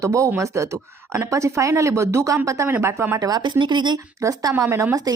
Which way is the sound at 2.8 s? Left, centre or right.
Right.